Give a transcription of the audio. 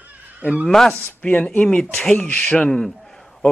and must be an imitation of